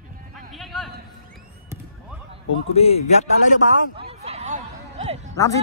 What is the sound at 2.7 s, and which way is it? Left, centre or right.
Speech, left.